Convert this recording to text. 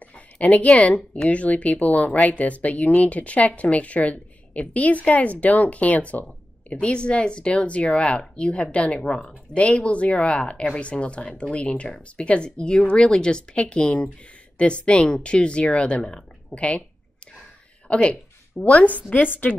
And again, usually people won't write this, but you need to check to make sure if these guys don't cancel, if these guys don't zero out, you have done it wrong. They will zero out every single time, the leading terms, because you're really just picking this thing to zero them out, okay? Okay, once this